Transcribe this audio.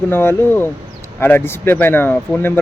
వాళ్ళు ఆడ డిస్ప్లే పైన ఫోన్ నెంబర్.